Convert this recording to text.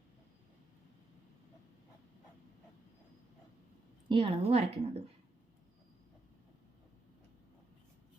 ഈ അളവ് വരയ്ക്കുന്നത്.